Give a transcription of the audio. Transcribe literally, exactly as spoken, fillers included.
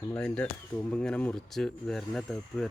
നമ്മളതിന്റെ തൂമ്പിങ്ങനെ മുറിച്ച് വരുന്ന തേപ്പ്.